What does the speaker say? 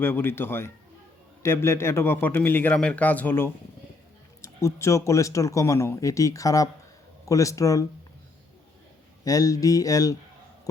ব্যবহৃত হয়। ট্যাবলেট অ্যাটোভা 40 মিলিগ্রামের কাজ হলো উচ্চ কোলেস্ট্রল কমানো। এটি খারাপ কোলেস্টেরল LDL।